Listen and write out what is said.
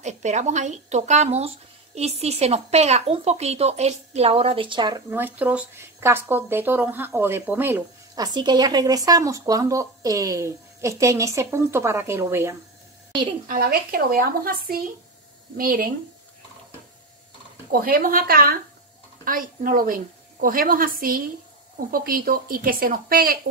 Esperamos ahí, tocamos y si se nos pega un poquito es la hora de echar nuestros cascos de toronja o de pomelo. Así que ya regresamos cuando esté en ese punto para que lo vean. Miren, a la vez que lo veamos así, miren, cogemos acá, ay, no lo ven, cogemos así un poquito y que se nos pegue.